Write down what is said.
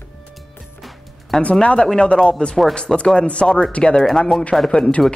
And so now that we know that all of this works, let's go ahead and solder it together, and I'm going to try to put it into a